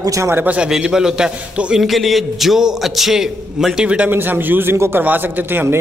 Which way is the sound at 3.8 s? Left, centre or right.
Right.